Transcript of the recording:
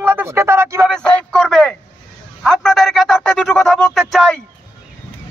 বাংলাদেশকে তারা কিভাবে সেভ করবে? আপনাদের জ্ঞাতার্থে দুটো কথা বলতে চাই।